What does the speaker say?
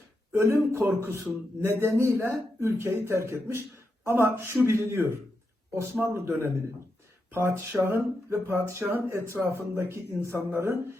Ölüm korkusu nedeniyle ülkeyi terk etmiş. Ama şu biliniyor. Osmanlı döneminin padişahın ve padişahın etrafındaki insanların